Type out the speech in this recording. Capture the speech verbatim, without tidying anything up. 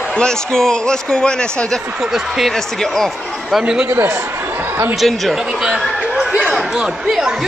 Let's go, let's go witness how difficult this paint is to get off. But I mean, look at this. I'm ginger. Blood.